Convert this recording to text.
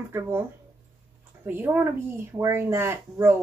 Comfortable, but you don't want to be wearing that robe.